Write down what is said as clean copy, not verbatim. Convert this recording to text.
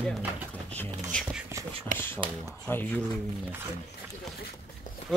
Машалла. Ай, yuragingdan seni.